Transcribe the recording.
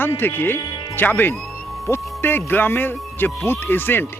এখান থেকে যাবেন, প্রত্যেক গ্রামের যে বুথ এজেন্ট।